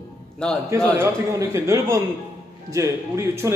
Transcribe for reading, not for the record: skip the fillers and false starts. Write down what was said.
그래서 내 같은 경우는 이렇게 넓은 이제 우리 유치원에.